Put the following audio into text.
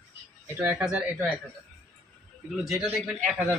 এটা 1000, এটাও 1000। এগুলো যেটা দেখবেন 1000।